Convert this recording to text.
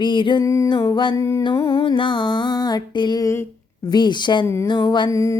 വിരുന്നു വന്നു നാട്ടിൽ. വിശന്നു വന്ന.